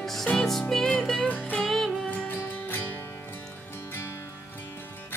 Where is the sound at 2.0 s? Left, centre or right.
Left.